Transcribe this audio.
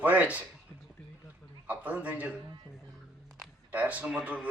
போயாச்சு. அப்போ தான் தெரிஞ்சது டைரக்ஷன் பண்ணுறது.